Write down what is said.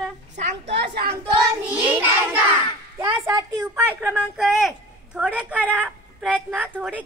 सांगतो सांगतो, नीट ऐका. त्यासाठी उपाय क्रमांक 1, थोडे करा प्रयत्न, थोडे.